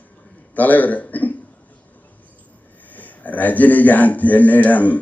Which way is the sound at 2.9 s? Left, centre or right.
Left.